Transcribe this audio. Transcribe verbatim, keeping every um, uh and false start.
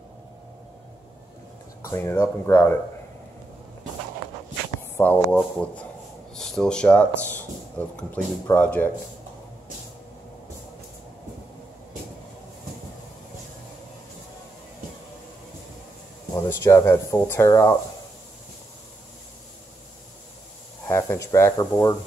Clean it up and grout it. Follow up with still shots of completed project. Well, this job had full tear out, half inch backer board.